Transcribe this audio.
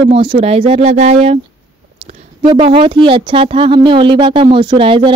Moisturiser लगाया जो बहुत ही अच्छा था। हमने ओलिवा का मॉइस्चराइज़र